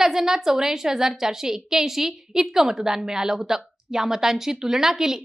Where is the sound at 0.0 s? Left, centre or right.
Centre.